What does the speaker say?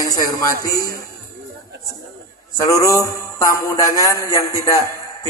Yang saya hormati seluruh tamu undangan yang tidak.